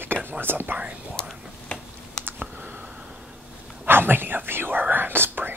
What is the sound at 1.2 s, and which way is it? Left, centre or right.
Whispering, centre.